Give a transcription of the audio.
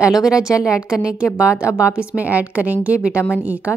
Aloe vera gel add करने के बाद अब आप इसमें ऐड करेंगे विटामिन ई का।